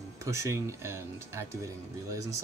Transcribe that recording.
Pushing and activating relays and stuff.